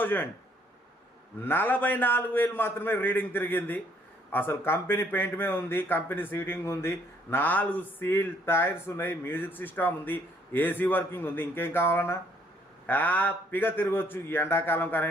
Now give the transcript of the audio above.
44,000 మాత్రమే రీడింగ్ తిరిగింది. అసలు కంపెనీ పెయింట్ మీద ఉంది, కంపెనీ సీటింగ్ ఉంది, నాలుగు సీల్ టైర్స్ ఉన్నాయి, మ్యూజిక్ సిస్టమ్ ఉంది, ఏసీ వర్కింగ్ ఉంది. ఇంకేం కావాలన్నా? హ్యాపీగా తిరగవచ్చు ఈ ఎండాకాలం కానీ.